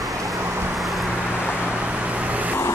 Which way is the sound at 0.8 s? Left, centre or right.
Centre.